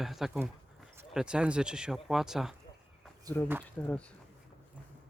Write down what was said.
Taką recenzję, czy się opłaca zrobić teraz.